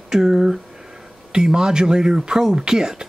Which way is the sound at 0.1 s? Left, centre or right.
Centre.